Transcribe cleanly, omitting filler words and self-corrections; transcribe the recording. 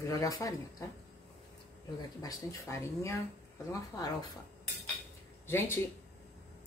Vou jogar farinha, tá? Vou jogar aqui bastante farinha. Fazer uma farofa. Gente,